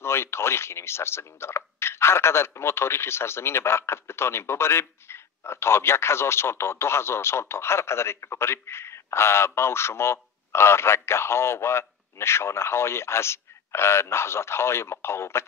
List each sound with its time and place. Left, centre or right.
0.0 s speech: left